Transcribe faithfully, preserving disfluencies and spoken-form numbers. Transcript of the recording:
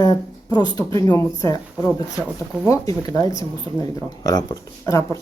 Просто при ньому це робиться отаково і викидається в мусорне відро. Рапорт. Рапорт.